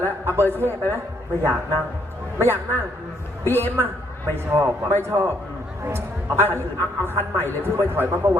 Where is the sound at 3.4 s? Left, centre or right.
Left.